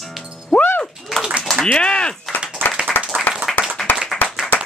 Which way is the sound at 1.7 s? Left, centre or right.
Left.